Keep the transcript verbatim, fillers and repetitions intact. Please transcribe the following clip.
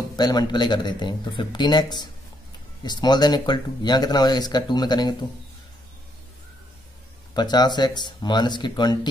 पहले मल्टीप्लाई कर देते हैं, तो fifteen x small than equal to यहाँ कितना हो जाएगा, इसका टू में करेंगे तो पचास एक्स माइनस की ट्वेंटी।